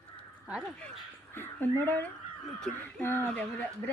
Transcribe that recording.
ആരാ? ഒന്നൂടെ. ആ, അതെ.